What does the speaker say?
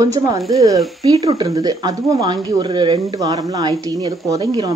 கொஞ்சமாக வந்து பீட்ரூட் இருந்தது, அதுவும் வாங்கி ஒரு 2 வாரம்லாம் ஆயிட்டு இனி அது கொதங்கிரும்.